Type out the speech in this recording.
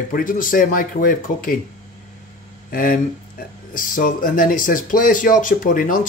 But it doesn't say microwave cooking. And then it says place Yorkshire pudding onto